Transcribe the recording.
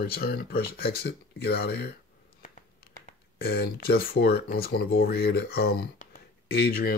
Return to press exit to get out of here. And just for it, I'm just going to go over here to Adrian.